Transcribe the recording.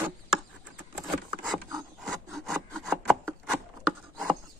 (no speech)